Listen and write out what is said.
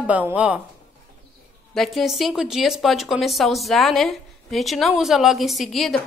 Bom, ó. Daqui uns 5 dias pode começar a usar, né? A gente não usa logo em seguida.